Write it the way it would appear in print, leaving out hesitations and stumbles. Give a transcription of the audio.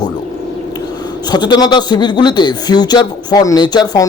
হলো। সচেতনতা শিবিরগুলিতে future for nature.